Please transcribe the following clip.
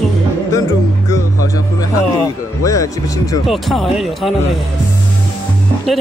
邓中哥好像后面还有一个，我也记不清楚。我看好像有他的那个。那。